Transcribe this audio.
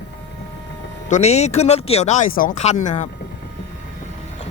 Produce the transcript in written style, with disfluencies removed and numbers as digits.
ตัวนี้ขึ้นรถเกี่ยวได้ 2 คันนะครับ